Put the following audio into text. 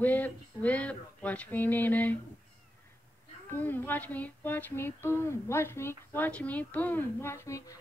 Whip, whip, watch me, nae nae. Boom, watch me, boom, watch me, boom, watch me.